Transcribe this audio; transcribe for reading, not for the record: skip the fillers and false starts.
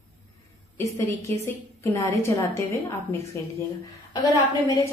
इस तरीके से किनारे चलाते हुए आप मिक्स कर लीजिएगा। अगर आपने मेरे